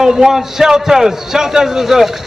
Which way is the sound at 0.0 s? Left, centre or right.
Centre.